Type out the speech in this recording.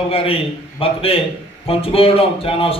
గారి బర్త్డే పంచుకోవడం చాలా.